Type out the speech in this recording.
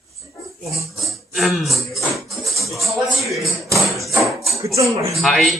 그쪽 말. Hi.